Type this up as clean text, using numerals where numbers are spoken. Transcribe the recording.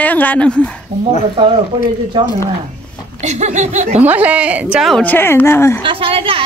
Em ra nữa. Mới lên cho hỗ trợ nè.